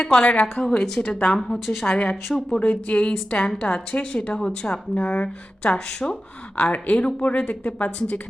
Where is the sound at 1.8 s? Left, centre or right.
Centre.